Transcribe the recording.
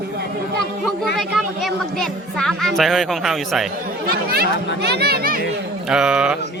ของกูไปกับบักเอ็มบักเด่นสามอัน ใส่เฮ้ย ของเฮาอยู่ใส เออ